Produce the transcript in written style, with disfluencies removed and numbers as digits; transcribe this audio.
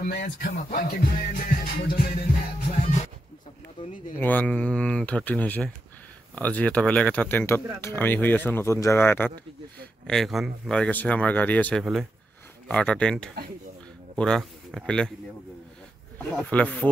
1:13 হৈছে। আজি এটা বেলেগ এটা টেণ্টত আমি শুই আছোঁ, নতুন জেগা এটাত। এইখন বাইক আছে, আমাৰ গাড়ী আছে এইফালে, আৰু এটা টেণ্ট পূৰা এইফালে।